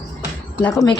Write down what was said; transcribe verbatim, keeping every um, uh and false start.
দেখো মেখে।